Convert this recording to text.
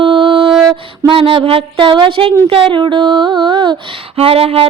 మన భక్తవ శంకరుడు. హర హర.